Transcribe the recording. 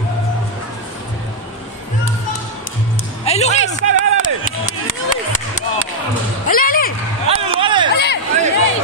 Allez, Loris! Allez, allez! Allez, allez! Allez, allez!